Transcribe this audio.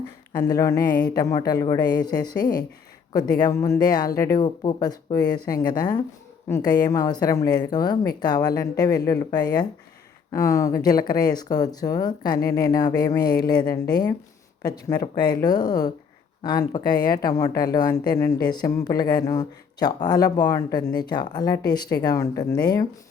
అందులోనే ఈ టమోటాలు కూడా వేసేసి కొద్దిగా ముందే ఆల్రెడీ ఉప్పు పసుపు వేసాం కదా, ఇంకా ఏం అవసరం లేదు. మీకు కావాలంటే వెల్లుల్లిపాయ, జీలకర్ర వేసుకోవచ్చు, కానీ నేను అవేమీ వేయలేదండి. పచ్చిమిరపకాయలు, ఆనపకాయ, టమోటాలు అంతేనండి. సింపుల్గాను చాలా బాగుంటుంది, చాలా టేస్టీగా ఉంటుంది.